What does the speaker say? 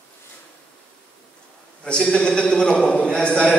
Recientemente tuve la oportunidad de estar en